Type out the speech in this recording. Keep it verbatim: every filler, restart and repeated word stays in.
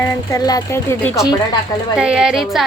नंतरला आता दीदीची कपडा टाकायला पाहिजे. तयारी.